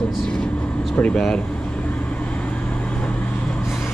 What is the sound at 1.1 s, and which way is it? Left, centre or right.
Speech, centre.